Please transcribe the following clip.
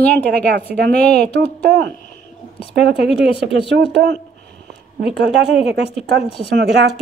Niente ragazzi, da me è tutto, spero che il video vi sia piaciuto, ricordatevi che questi codici sono gratis.